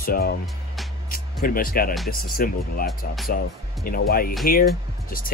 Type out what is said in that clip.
So pretty much gotta disassemble the laptop. So, you know, while you're here, just